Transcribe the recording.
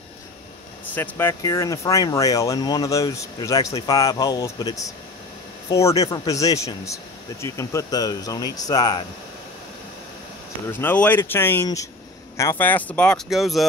It sits back here in the frame rail in one of those. There's actually 5 holes, but it's 4 different positions that you can put those on each side. So there's no way to change how fast the box goes up.